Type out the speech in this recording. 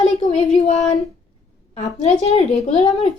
আলাইকুম এভরিওয়ান। আপনারা যারা রেগুলার আমার